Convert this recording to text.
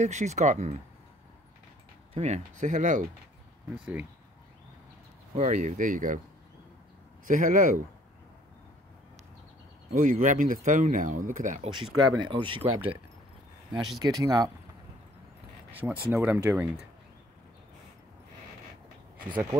Big she's gotten. Come here. Say hello. Let me see. Where are you? There you go. Say hello. Oh, you're grabbing the phone now. Look at that. Oh, she's grabbing it. Oh, she grabbed it. Now she's getting up. She wants to know what I'm doing. She's like, what?